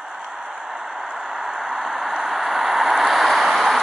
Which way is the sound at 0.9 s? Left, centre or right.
Centre.